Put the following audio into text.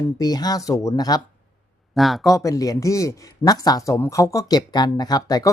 ปี 50 นะครับ นะก็เป็นเหรียญที่นักสะสมเขาก็เก็บกันนะครับแต่ก็